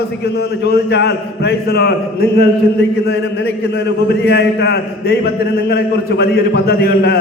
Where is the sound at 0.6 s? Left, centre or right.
Left.